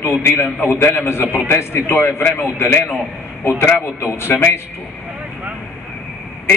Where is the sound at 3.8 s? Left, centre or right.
Left.